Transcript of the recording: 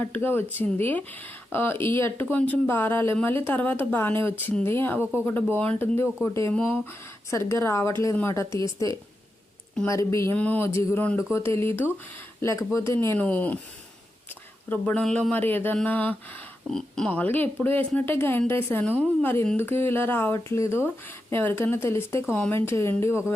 అన్నట్టుగా వచ్చింది. ఈ అట్టు కొంచెం బాగా రాలేదు, మళ్ళీ తర్వాత బాగానే వచ్చింది. ఒక్కొక్కటి బాగుంటుంది, ఒక్కొక్కటి ఏమో సరిగ్గా రావట్లేదు అన్నమాట తీస్తే. మరి బియ్యము జిగురు వండుకో తెలీదు, లేకపోతే నేను రుబ్బడంలో మరి ఏదన్నా మామూలుగా ఎప్పుడు వేసినట్టే గ్రైండర్ వేసాను, మరి ఎందుకు ఇలా రావట్లేదో ఎవరికైనా తెలిస్తే కామెంట్ చేయండి.